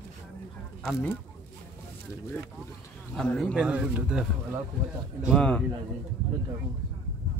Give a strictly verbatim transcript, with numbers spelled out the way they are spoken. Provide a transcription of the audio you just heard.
Àmín. Àmín, bẹ́ẹ̀ ni lórí. Ma.